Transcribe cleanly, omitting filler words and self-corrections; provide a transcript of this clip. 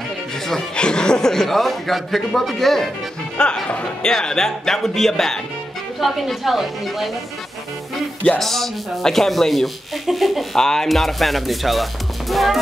Just like, oh, you got to pick them up again. Yeah, that would be a bag. We're talking Nutella, can you blame us? Yes, I can't blame you. I'm not a fan of Nutella.